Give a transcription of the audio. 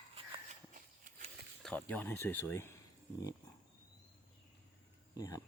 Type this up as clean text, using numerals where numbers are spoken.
ถอดยอดให้สวยๆ นี่ครับ